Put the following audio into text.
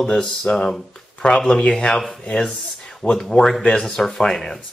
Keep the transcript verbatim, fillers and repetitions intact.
This um, problem you have is with work, business, or finance.